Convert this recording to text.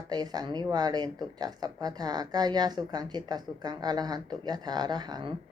tesaṃ nivārentu ca sabbadā, kāyasukhaṃ cittasukhaṃ arahantu yathārahaṃ.